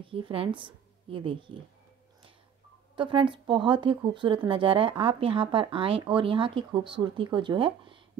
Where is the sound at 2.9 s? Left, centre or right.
Right.